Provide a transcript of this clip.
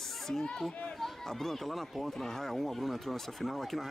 5. A Bruna tá lá na ponta, na raia 1, a Bruna entrou nessa final. Aqui na